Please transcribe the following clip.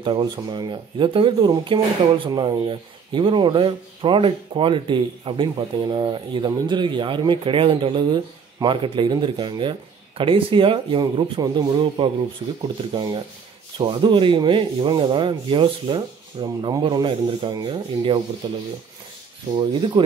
தகவல் சொன்னாங்க. இதை தவிர்த்து ஒரு முக்கியமான தகவல் சொன்னாங்க. இவரோட ப்ராடக்ட் குவாலிட்டி அப்படின்னு பார்த்தீங்கன்னா இதை மிஞ்சுறதுக்கு யாருமே கிடையாதுன்ற அளவு மார்க்கெட்டில் இருந்திருக்காங்க. கடைசியாக இவங்க குரூப்ஸ் வந்து முருகப்பா குரூப்ஸுக்கு கொடுத்துருக்காங்க. ஸோ அது வரையுமே இவங்க தான் கியர்ஸில் நம்பர் 1 இருந்திருக்காங்க இந்தியாவை பொறுத்தளவு. ஸோ இதுக்கு ஒரு